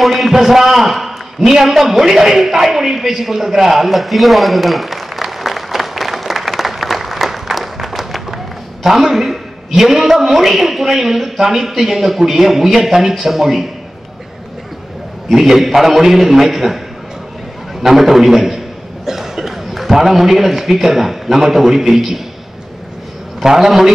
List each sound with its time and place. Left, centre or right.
0.0 s a man's voice: centre
1.6 s a sound: centre
8.8 s a man's voice: centre
15.3 s a man's voice: centre
17.8 s a man's voice: centre
19.0 s cough: centre
19.9 s a man's voice: centre
23.4 s a man's voice: centre